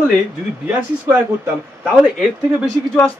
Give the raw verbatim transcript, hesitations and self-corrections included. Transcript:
তাহলে যদি BRC square করতাম তাহলে এর থেকে বেশি কিছু আসতো।